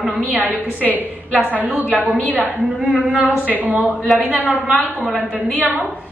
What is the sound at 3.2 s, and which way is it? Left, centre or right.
Speech, right.